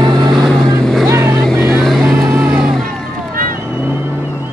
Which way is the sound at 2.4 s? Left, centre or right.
Centre.